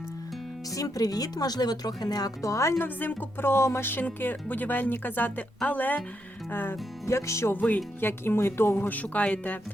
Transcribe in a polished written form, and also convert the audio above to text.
Всім привіт! Можливо, трохи не актуально взимку про машинки будівельні казати, але якщо ви, як і ми, довго шукаєте